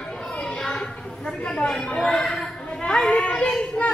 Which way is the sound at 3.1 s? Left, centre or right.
Centre.